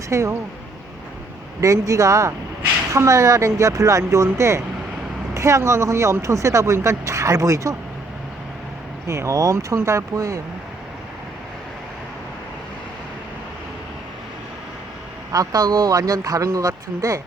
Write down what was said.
보세요. 렌즈가, 카메라 렌즈가 별로 안 좋은데 태양광선이 엄청 세다 보니까 잘 보이죠? 예, 엄청 잘 보여요. 아까하고 완전 다른 것 같은데.